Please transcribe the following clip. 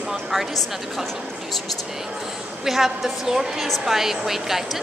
Among artists and other cultural producers today. We have the floor piece by Wade Guyton.